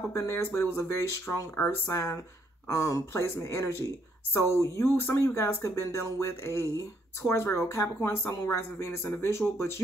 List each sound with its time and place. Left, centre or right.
0.1 s speech: left
2.7 s speech: left